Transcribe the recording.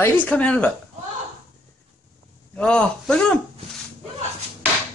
Babies come out of it. Oh, look at them.